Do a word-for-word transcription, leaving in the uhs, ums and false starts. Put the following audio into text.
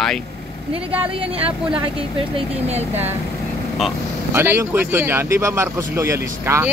Ay. Niregalo yan ni Apo Lakay kay First Lady Imelda. Oh. Ano yung kwento niyan? Di ba Marcos loyalist ka?